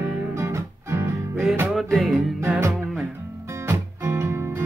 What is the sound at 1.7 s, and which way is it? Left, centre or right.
Music, centre.